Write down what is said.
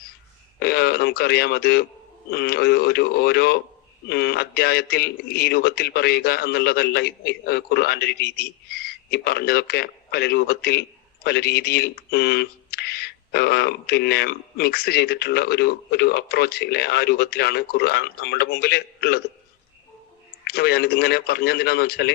നമുക്കറിയാം അത് ഒരു ഓരോ അധ്യായത്തിൽ ഈ രൂപത്തിൽ പറയുക എന്നുള്ളതല്ല ഖുർആന്റെ ഒരു രീതി. ഈ പറഞ്ഞതൊക്കെ പല രൂപത്തിൽ പല രീതിയിൽ പിന്നെ മിക്സ് ചെയ്തിട്ടുള്ള ഒരു അപ്രോച്ച് അല്ലെ, ആ രൂപത്തിലാണ് ഖുർആൻ നമ്മുടെ മുമ്പിൽ ഉള്ളത്. അപ്പൊ ഞാനിതിങ്ങനെ പറഞ്ഞെന്തിനാന്ന് വെച്ചാൽ